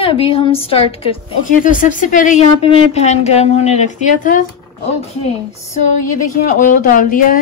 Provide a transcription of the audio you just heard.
अभी हम स्टार्ट करते हैं। ओके, तो सबसे पहले यहाँ पे मैंने पैन गर्म होने रख दिया था। ओके, सो ये देखिए ऑयल डाल दिया।